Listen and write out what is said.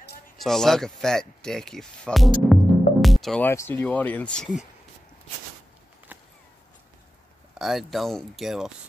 Suck a fat dick, you fuck. It's our live studio audience. I don't give a f.